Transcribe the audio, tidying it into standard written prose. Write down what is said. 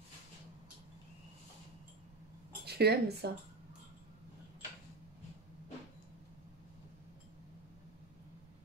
Tu aimes ça?